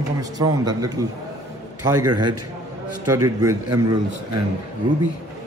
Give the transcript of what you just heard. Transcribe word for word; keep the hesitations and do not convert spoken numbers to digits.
From his throne, that little tiger head studded with emeralds and ruby.